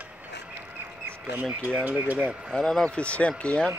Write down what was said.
It's coming, Kian. Look at that. I don't know if it's him, Kian.